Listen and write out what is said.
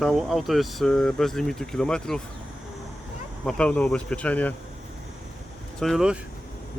Auto jest bez limitu kilometrów. Ma pełne ubezpieczenie. Co, Juluś?